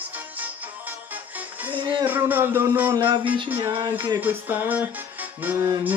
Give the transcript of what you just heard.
E Ronaldo non la vince neanche questa.